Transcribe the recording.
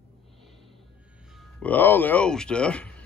Well, all the old stuff.